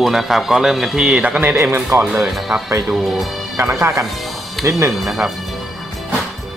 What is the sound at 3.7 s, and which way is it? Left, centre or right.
Speech, right.